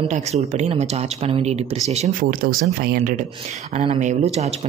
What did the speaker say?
Tax rule படி நம்ம charge பண்ண வேண்டிய டிப்ரிசியேஷன் 4500. ஆனால் நம்ம எவ்வளோ சார்ஜ்.